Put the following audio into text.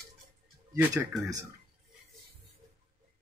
ये चेक करें सर।